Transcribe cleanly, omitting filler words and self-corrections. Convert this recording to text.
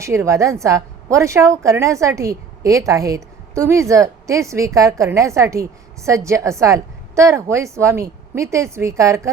आशीर्वादांचा वर्षाव करण्यासाठी येत आहेत. तुम्ही जर ते स्वीकार करण्यासाठी सज्ज असाल तर होय स्वामी, मी ते स्वीकार.